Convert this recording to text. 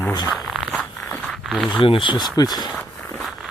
Може. Дружина ще спить.